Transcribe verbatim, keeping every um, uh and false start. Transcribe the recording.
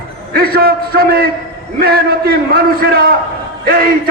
কৃষক, শ্রমিক, মেহনতি মানুষেরা এই।